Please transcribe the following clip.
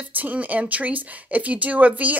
15 entries. If you do a